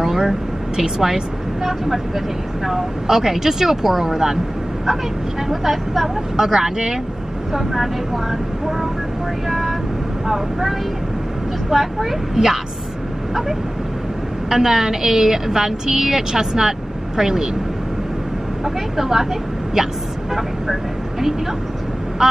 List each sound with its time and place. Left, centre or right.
0.0 s speech: centre
5.5 s speech: centre
6.3 s speech: right
7.5 s speech: centre
11.7 s speech: centre
14.5 s speech: centre
18.9 s speech: centre
22.2 s vehicle: right